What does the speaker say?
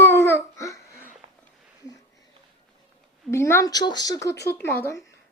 Bilmem, çok sıkı tutmadım.